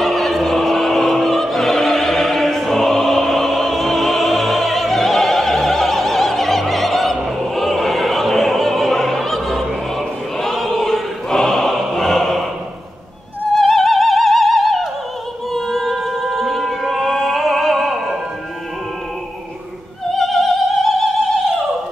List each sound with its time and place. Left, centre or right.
0.0 s opera: centre
13.6 s music: centre
20.1 s opera: centre